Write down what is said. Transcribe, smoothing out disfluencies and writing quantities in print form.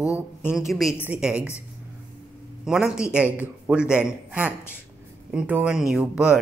Who incubates the eggs. One of the egg will then hatch into a new bird.